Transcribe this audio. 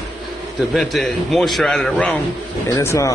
To vent the moisture out of the room, and it's gonna